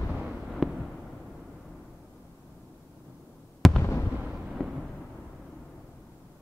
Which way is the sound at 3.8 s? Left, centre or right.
Left.